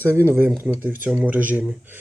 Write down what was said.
Це він вимкнутий в цьому режимі.